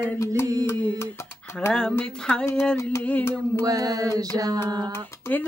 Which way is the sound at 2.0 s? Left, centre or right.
Centre.